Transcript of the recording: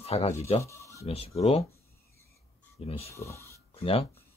사각이죠. 이런 식으로, 이런 식으로 그냥.